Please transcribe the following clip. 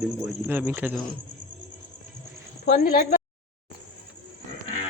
ફોનની લાઈટ.